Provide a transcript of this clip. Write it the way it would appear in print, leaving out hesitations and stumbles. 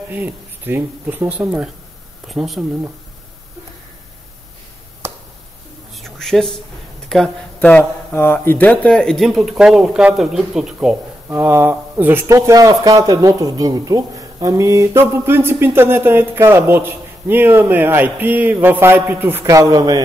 Стрим, пуснал съм, май. Пуснал съм, има. Всичко 6. Така, идеята е един протокол да го вкарате в друг протокол. Защо трябва да вкарате едното в другото? Ами, то по принцип интернета не така работи. Ние имаме IP, в IP-то вкарваме.